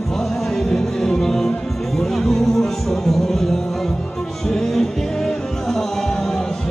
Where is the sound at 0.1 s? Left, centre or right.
Centre.